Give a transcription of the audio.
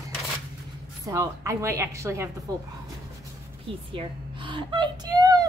So I might actually have the full piece here. I do!